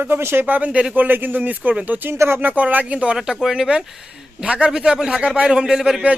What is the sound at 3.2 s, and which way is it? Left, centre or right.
Speech, centre.